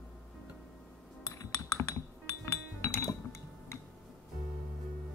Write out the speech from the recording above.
(no speech)